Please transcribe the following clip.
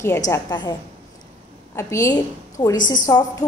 किया जाता है। अब ये थोड़ी सी सॉफ्ट हो।